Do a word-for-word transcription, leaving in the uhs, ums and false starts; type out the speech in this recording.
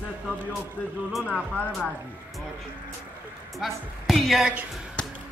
سه تا بیفته جلو نفر بعدی. پس این یک.